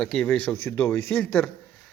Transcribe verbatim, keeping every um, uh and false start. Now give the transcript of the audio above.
Такий вийшов чудовий фільтр.